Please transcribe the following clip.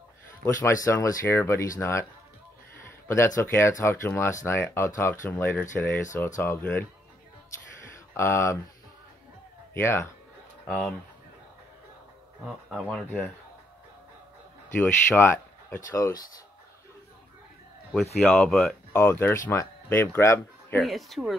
Wish my son was here, but he's not. But that's okay. I talked to him last night. I'll talk to him later today, so it's all good. Yeah. Well, I wanted to do a shot, a toast with y'all, but oh, there's my babe. Grab here. It's too early.